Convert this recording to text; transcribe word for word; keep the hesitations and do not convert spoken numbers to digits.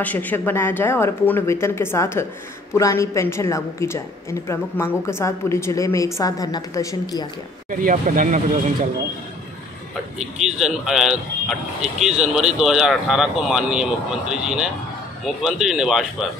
शिक्षक बनाया जाए और पूर्ण वेतन के साथ पुरानी पेंशन लागू की जाए। इन प्रमुख मांगों के साथ पूरे जिले में एक साथ धरना प्रदर्शन किया गया। ये आपका धरना प्रदर्शन चल रहा है। इक्कीस जन इक्कीस जनवरी दो हज़ार अठारह को माननीय मुख्यमंत्री जी ने मुख्यमंत्री निवास पर।